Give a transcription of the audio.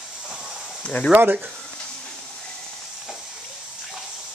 Andy Roddick.